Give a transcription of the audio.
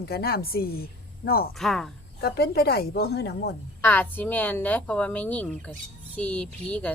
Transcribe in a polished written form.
ก็น้ำสี่เนาะ ค่ะ ก็เป็นไปได้บ่ฮื้อน้ำมนต์ อาจสิแม่นเด้เพราะว่าแม่หญิงก็สี่ผีก็